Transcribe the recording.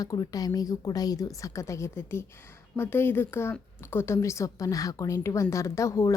ಕುಡಿಯೋ ಟೈಮಿಗೂ ಕೂಡ ಇದು ಸಖತ್ತಾಗಿರ್ತೈತಿ. ಮತ್ತು ಇದಕ್ಕೆ ಕೊತ್ತಂಬರಿ ಸೊಪ್ಪನ್ನು ಹಾಕೊಂಡೇನಿ ರೀ, ಒಂದು ಅರ್ಧ ಹೋಳು.